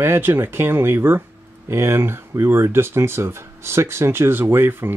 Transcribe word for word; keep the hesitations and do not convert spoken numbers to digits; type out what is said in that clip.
Imagine a cantilever, and we were a distance of six inches away from